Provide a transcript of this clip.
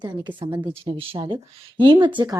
దానికి సంబంధించిన విషయాలు ఈ మధ్య.